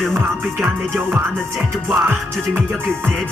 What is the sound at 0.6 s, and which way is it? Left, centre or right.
Music, centre.